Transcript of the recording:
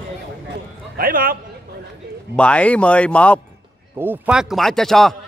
7-1. 7-11. Cú phát của Mã Cha So.